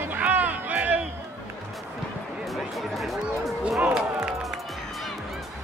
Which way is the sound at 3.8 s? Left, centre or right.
Centre.